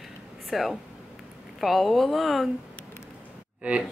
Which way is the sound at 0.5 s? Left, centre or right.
Centre.